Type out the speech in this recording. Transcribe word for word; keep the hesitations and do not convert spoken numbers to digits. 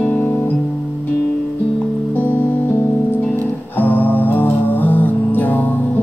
안녕.